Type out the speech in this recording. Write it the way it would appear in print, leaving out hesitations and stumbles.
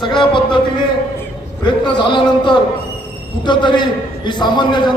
सगळ्या पद्धतीने प्रयत्न झाल्यानंतर कुठंतरी ही सामान्य.